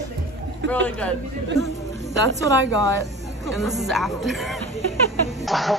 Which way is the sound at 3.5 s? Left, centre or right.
Centre.